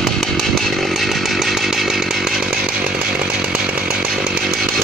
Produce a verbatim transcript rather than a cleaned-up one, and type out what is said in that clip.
(no speech)